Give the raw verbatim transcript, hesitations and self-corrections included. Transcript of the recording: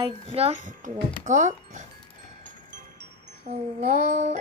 I just woke up. Hello.